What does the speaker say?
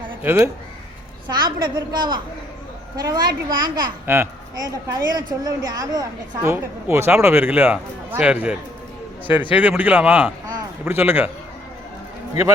எது? சாப்பிட பிற்காவா பிறவாட்டி வாங்க. ஆ. இந்த கதையெல்லாம் சொல்ல வேண்டிய ஆளு அங்கே சாப்பிட. ஓ, சாப்பிட போயிருக்கு இல்லையா? சரி சரி சரி, செய்தியை முடிக்கலாமா? ஆ. இப்படி சொல்லுங்க. இங்கே.